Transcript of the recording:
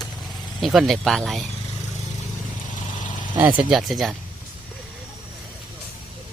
มีคนได้ปลาไหลาย สุดยอดสุดยอด